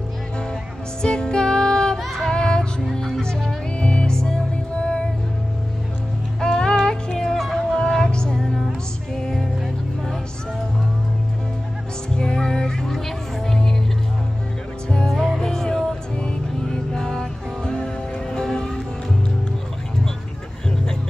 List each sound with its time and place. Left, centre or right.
1.0 s music: centre
2.0 s music: centre
2.3 s music: left
2.8 s music: centre
3.8 s music: left
6.4 s music: centre
12.2 s music: centre
15.4 s music: centre